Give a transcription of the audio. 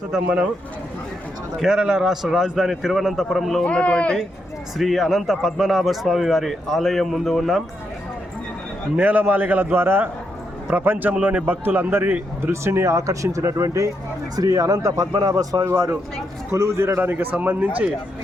ప్రస్తుతం మనం కేరళ రాష్ట్ర రాజధాని తిరువనంతపురంలో ఉన్నటువంటి శ్రీ అనంత పద్మనాభ స్వామి వారి ఆలయం ముందు ఉన్నాం. నేలమాళిగల ద్వారా ప్రపంచంలోని భక్తులందరి దృష్టిని ఆకర్షించినటువంటి శ్రీ అనంత పద్మనాభ స్వామి వారు కొలువు తీరడానికి సంబంధించి